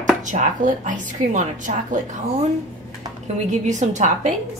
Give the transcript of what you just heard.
Chocolate ice cream on a chocolate cone? Can we give you some toppings?